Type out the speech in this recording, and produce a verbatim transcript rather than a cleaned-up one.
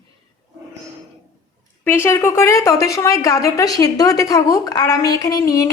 Pressure কুকারে তত সময় গাজরটা সেদ্ধ হতে থাকুক, আর আমি এখানে নিয়ে।